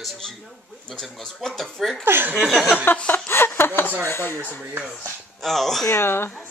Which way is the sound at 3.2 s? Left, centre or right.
Left.